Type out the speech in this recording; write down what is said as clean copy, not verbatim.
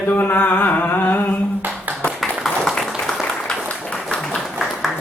বেদনা।